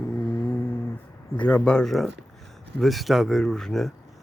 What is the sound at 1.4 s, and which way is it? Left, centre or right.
Speech, centre.